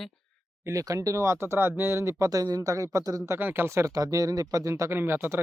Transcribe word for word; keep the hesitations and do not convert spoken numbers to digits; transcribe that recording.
ಇಲ್ಲಿ ಕಂಟಿನ್ಯೂ ಹತ್ತತ್ರ ಹದಿನೈದರಿಂದ ಇಪ್ಪತ್ತೈದು ದಿನ ತನಕ, ಇಪ್ಪತ್ತರಿಂದ ತನಕ ಕೆಲಸ ಇರುತ್ತೆ. ಹದಿನೈದರಿಂದ ಇಪ್ಪತ್ತು ದಿನ ತನಕ ನಿಮ್ಗೆ ಹತ್ತತ್ರ.